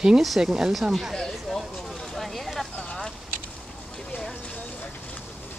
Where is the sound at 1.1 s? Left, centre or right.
Centre.